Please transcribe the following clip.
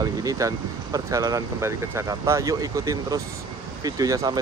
Kali ini dan perjalanan kembali ke Jakarta. Yuk ikutin terus videonya sampai.